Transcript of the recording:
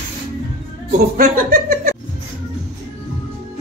कोमल.